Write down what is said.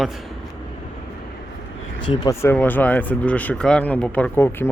Типа це вважається дуже шикарно, бо парковки.